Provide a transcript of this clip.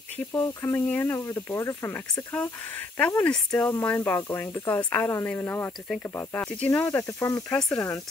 People coming in over the border from Mexico, that one is still mind-boggling because I don't even know what to think about that. Did you know that the former president